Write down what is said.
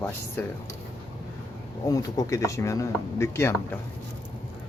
맛있어요. 너무 두껍게 드시면은 느끼합니다.